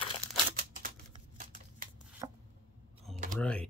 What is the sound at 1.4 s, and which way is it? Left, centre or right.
Shuffling cards, right.